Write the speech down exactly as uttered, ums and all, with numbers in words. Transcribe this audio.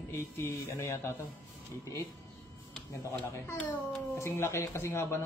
eighty, ano yata to? eighty-eight? Ganito kalaki. Hello. Kasing laki, kasing haba ng